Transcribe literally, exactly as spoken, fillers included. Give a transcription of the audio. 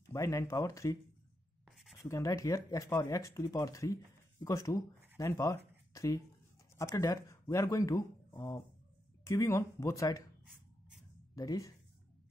By nine power three. So you can write here x power x to the power three equals to nine power three. After that we are going to uh, cubing on both sides, that is.